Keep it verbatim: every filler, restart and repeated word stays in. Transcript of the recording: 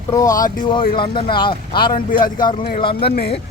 RDO వీళ్ళందరినీ, are and B అధికారులని వీళ్ళందరినీ.